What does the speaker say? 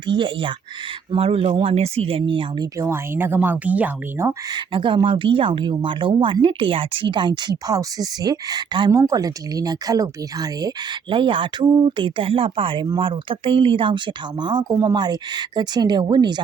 သီးရဲ့အရာမမတို့လုံးဝမျက်စိနဲ့မြင်အောင်လေးပြောရရင်ငကမောက်သီးရောင်လေးနော်။ငကမောက်သီးရောင်လေးကိုမှလုံးဝနှစ်တရာချီတိုင်ချီဖောက်စစ်စစ် diamond quality လေးနဲ့ခတ်လုပ်ပေးထားတယ်လက်ရအထူးတေတက်လှပတယ်မမတို့3,48,000ပါ။ကိုမမတွေကချင်တယ်ဝတ်နေကြ။